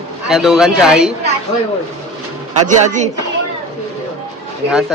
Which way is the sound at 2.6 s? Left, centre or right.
Right.